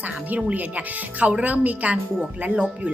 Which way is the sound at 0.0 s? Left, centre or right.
Right.